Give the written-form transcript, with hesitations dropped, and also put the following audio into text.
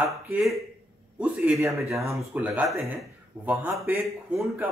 आपके उस एरिया में जहां हम उसको लगाते हैं वहां पे खून का